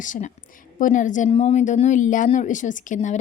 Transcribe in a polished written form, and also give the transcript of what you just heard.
പുനർജന്മവും ഇതൊന്നും ഇല്ലയെന്ന് വിശ്വസിക്കുന്നവർ.